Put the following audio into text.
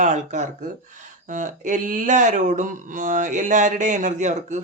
ആൾക്കാർക്ക് എല്ലാവരോടും എല്ലാവരുടെയും എനർജി അവർക്ക്.